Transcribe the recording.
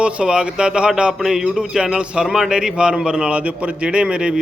سواگت ہے تہاڈا اپنے YouTube channel Sharma dairy farm Barnala دے اپر۔ جیہڑے میرے